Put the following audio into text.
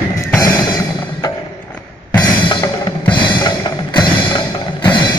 (no speech)